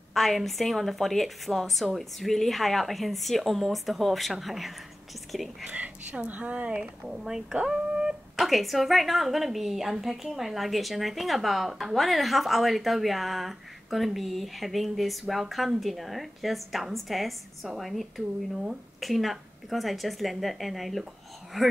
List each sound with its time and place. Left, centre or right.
0.1 s a woman's voice: centre
5.7 s speech: right; by 8.2 s centre
8.4 s a woman's voice: centre
18.5 s speech: centre
18.9 s a woman's voice: centre